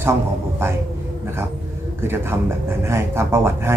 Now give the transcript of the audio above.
ช่องของผมไปนะครับ คือจะทำแบบนั้นให้ทำประวัติให้